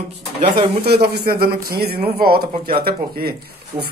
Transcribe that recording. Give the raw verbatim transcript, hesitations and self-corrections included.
Já saiu muita gente da oficina dando quinze e não volta, porque, até porque o